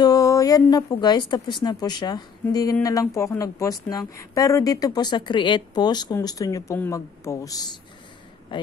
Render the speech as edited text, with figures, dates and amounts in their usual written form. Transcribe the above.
So, yan na po guys. Tapos na po siya. Hindi na lang po ako nag-post ng... Pero dito po sa create post kung gusto nyo pong mag-post.